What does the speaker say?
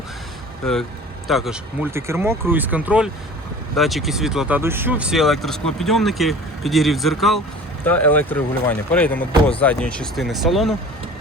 Також мультикермо, круїз-контроль, датчики світла та дощу, всі електросклопідйомники, підігрів дзеркал та електрорегулювання. Перейдемо до задньої частини салону.